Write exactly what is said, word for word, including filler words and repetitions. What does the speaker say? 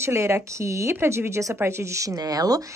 Prateleira aqui pra dividir essa parte de chinelo.